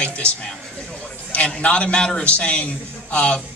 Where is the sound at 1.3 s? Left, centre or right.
Left.